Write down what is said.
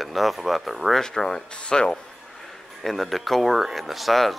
Enough about the restaurant itself and the decor and the size.